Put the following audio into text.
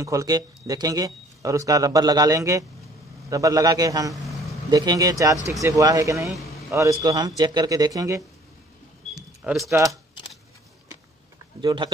खोल के देखेंगे और उसका रबर लगा लेंगे। रबर लगा के हम देखेंगे चार्ज ठीक से हुआ है कि नहीं, और इसको हम चेक करके देखेंगे। और इसका जो ढक्कन।